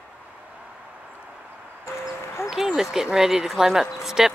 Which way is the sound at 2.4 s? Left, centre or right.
Left.